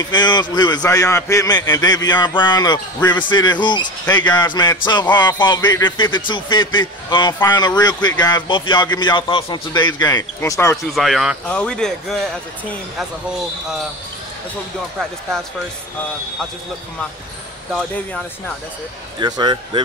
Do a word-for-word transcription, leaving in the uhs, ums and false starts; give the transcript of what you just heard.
Films. We're here with Zion Pittman and Davion Brown of River City Hoops. Hey guys, man, tough, hard-fought victory, fifty-two fifty. Um, final real quick, guys. Both of y'all give me y'all thoughts on today's game. We're gonna start with you, Zion. Uh, we did good as a team, as a whole. Uh, that's what we do in practice, pass first. Uh, I just look for my dog Davion to snap. That's it. Yes, sir.